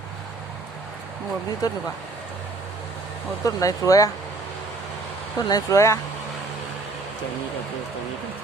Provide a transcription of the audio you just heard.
แบบนี้ต้นดีกว่า โอ้ต้นไหนสวยอ่ะ ต้นไหนสวยอ่ะ ตัวนี้ก็สวยตัวนี้ก็